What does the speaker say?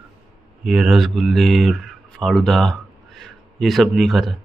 ये रसगुल्ले, फालूदा, ये सब नहीं खाता।